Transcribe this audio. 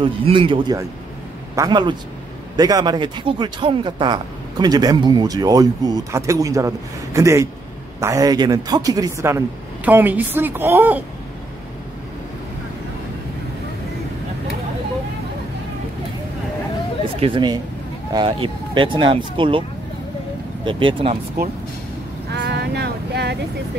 있는 게 어디야. 막말로 내가 만약에 태국을 처음 갔다 그러면 이제 멘붕 오지. 어이구, 다 태국인 줄 알았는데. 근데 나에게는 터키 그리스라는 경험이 있으니까. Excuse me, if Vietnam school, the Vietnam school? No, this is the